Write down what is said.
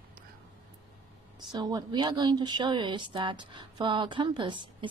So what we are going to show you is that for our campus,